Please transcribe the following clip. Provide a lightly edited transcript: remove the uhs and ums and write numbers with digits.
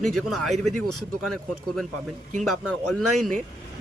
আপনি যে কোনো আয়ুর্বেদিক ওষুধ দোকানে খোঁজ করবেন পাবেন, কিংবা আপনার অনলাইনে।